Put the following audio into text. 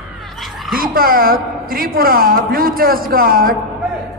Deepak Tripura, blue chest guard.